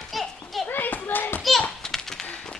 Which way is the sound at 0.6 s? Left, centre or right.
Left.